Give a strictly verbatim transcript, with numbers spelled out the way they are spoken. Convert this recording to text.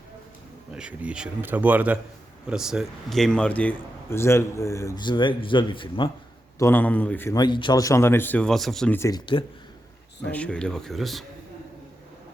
Ben şöyle geçiyorum. Tabi bu arada burası Game Var diye özel, e, güzel ve güzel bir firma. Donanımlı bir firma. Çalışanların hepsi vasıflı, nitelikli. Ben şöyle bakıyoruz.